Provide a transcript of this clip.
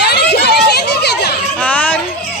আর।